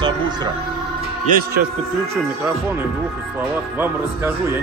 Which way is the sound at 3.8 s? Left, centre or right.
Centre.